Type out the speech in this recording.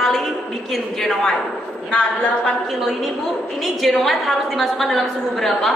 Kali bikin Genoa White. Nah, 8 kilo ini Bu, ini Genoa White harus dimasukkan dalam suhu berapa?